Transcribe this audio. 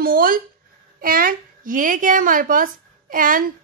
Mole and ये क्या है हमारे पास? एन।